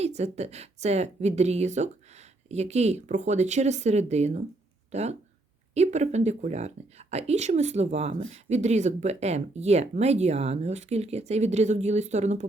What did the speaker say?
Це відрізок, який проходить через середину, так, і перпендикулярний. А іншими словами, відрізок БМ є медіаною, оскільки цей відрізок ділить сторону по